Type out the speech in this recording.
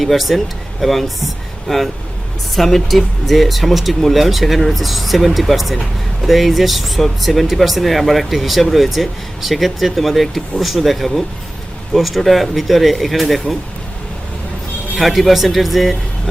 Percent এবং summative যে সামষ্টিক মূল্যায়ন সেখানে রয়েছে 70%। অর্থাৎ এই যে 70%-এর আমার একটা হিসাব রয়েছে, সেক্ষেত্রে তোমাদের একটি প্রশ্ন দেখাবো। প্রশ্নটার ভিতরে এখানে দেখো 30%-এর যে